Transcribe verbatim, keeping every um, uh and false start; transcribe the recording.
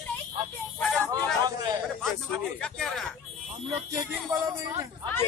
हम लोग चेकिंग वाला नहीं है।